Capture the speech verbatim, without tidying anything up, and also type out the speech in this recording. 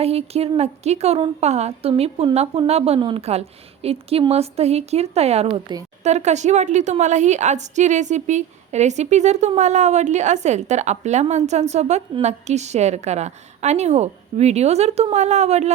ही खीर नक्की करून पहा, तुम्ही पुन्हा पुन्हा बनवून खाल, इतकी मस्त ही खीर तयार होते. तर कशी वाटली तुम्हाला ही आजची रेसिपी? रेसिपी जर तुम्हाला आवडली असेल तर आपल्या माणसांसोबत नक्कीच शेअर करा. आणि हो, व्हिडिओ जर तुम्हाला आवडला.